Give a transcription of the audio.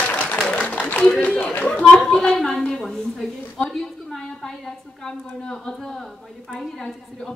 केही पनि फ्लप केलाई मान्ने भनिन्छ कि अडियन्सको माया पाइरहेको छु, काम गर्न अझ मैले पाइ नै रहेको छु यसरी।